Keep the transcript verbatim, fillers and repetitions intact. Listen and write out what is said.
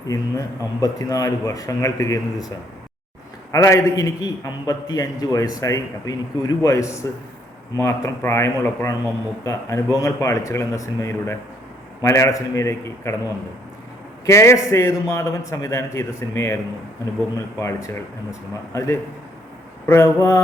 ഇന്ന് അമ്പത്തിനാല് വർഷങ്ങൾ തികയുന്ന ദിവസമാണ്. അതായത് എനിക്ക് അമ്പത്തി അഞ്ച് വയസ്സായി. അപ്പോൾ എനിക്ക് ഒരു വയസ്സ് മാത്രം പ്രായമുള്ളപ്പോഴാണ് മമ്മൂക്ക അനുഭവങ്ങൾ പാളിച്ചകൾ എന്ന സിനിമയിലൂടെ മലയാള സിനിമയിലേക്ക് കടന്നു വന്നത്. കെ എസ് സേതുമാധവൻ സംവിധാനം ചെയ്ത സിനിമയായിരുന്നു അനുഭവങ്ങൾ പാളിച്ചകൾ എന്ന സിനിമ. അതിൽ പ്രവാ.